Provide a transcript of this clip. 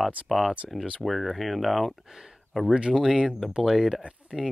Hot spots and just wear your hand out. Originally, the blade, I think